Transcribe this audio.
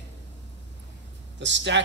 The statue.